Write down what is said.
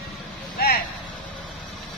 Le.